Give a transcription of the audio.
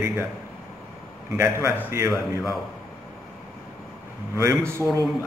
Ngativasiye vanhu ivavo vemusoro.